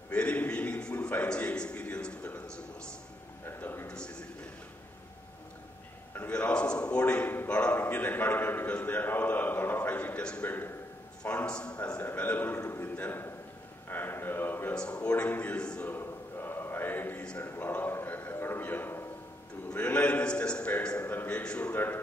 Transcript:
Very meaningful 5G experience to the consumers at the B2C segment. And we are also supporting a lot of Indian academia because they have a lot of 5G testbed funds as available to with them, and we are supporting these IITs and a lot of academia to realize these test beds and then make sure that.